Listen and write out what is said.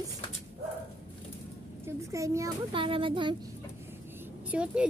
Subscribe niyo ako para madami. Shoot niyo.